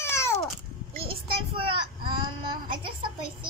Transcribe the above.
It's time for I dress up, I think.